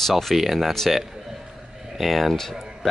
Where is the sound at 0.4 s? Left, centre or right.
Centre.